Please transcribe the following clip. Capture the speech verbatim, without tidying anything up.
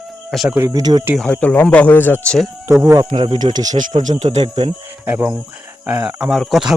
আশা করি ভিডিওটি হয়তো লম্বা হয়ে যাচ্ছে, তবুও আপনারা ভিডিওটি শেষ পর্যন্ত দেখবেন এবং আমার কথা।